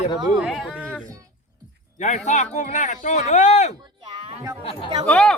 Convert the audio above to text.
ยายซอกกูมันน่ากระโจดเด้อ